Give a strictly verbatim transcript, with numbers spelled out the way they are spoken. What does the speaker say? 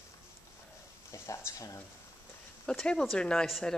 If that's kind of Well, tables are nice. I